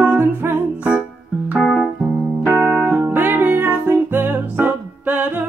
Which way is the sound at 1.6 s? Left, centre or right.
Centre.